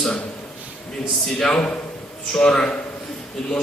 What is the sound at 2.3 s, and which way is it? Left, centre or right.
Speech, centre.